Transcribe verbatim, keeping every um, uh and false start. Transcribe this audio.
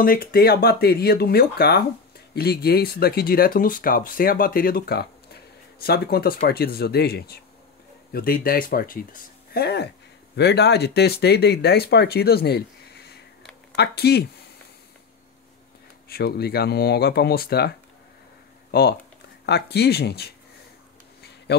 Conectei a bateria do meu carro e liguei isso daqui direto nos cabos, sem a bateria do carro. Sabe quantas partidas eu dei, gente? Eu dei dez partidas. É, verdade, testei, dei dez partidas nele. Aqui, deixa eu ligar no on agora pra mostrar. Ó, aqui, gente, é o